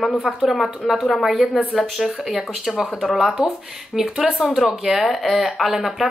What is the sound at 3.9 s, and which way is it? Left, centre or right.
A woman's voice, centre.